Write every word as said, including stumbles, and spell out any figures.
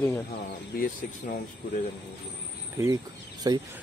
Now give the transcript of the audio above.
हाँ, B S six norms पूरे करने के लिए। ठीक, सही।